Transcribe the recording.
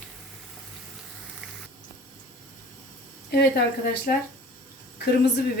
Evet arkadaşlar, kırmızı biber.